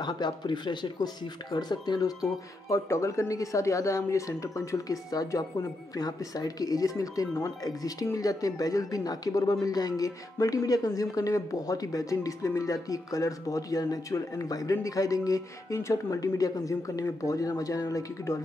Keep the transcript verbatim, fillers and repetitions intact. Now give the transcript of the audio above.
यहाँ पे आप रिफ्रेश रेट को शिफ्ट कर सकते हैं दोस्तों। और टॉगल करने के साथ याद आया मुझे centre punch hole के साथ जो आपको ना यहाँ पे साइड के एजेस मिलते हैं नॉन एग्जिस्टिंग मिल जाते हैं, बेजल्स भी ना के बराबर मिल जाएंगे। मल्टीमीडिया कंज्यूम करने में बहुत ही बेहतरीन डिस्प्ले मिल जाती है, कलर्स बहुत ही ज़्यादा natural and vibrant दिखाई देंगे। In short multimedia consume करने में बहुत ज़्यादा मजा आने वाला है क्योंकि।